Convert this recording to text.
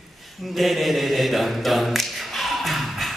Dun dun.